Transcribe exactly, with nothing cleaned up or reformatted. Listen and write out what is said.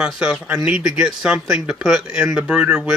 Myself, I need to get something to put in the brooder with.